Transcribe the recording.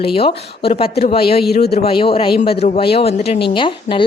ஒரு 10 ரூபாயோ 20 ரூபாயோ ஒரு 50 ரூபாயோ வந்துட்டு நீங்கள் நல்லா.